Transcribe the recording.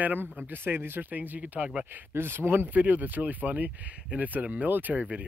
At them. I'm just saying these are things you can talk about. There's this one video that's really funny, and it's in a military video.